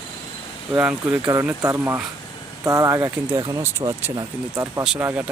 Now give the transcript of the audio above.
ওই আঙ্কুরের কারণে তার আগা কিন্তু এখনও ছোঁয়াচ্ছে না, কিন্তু তার পাশের আগাটা।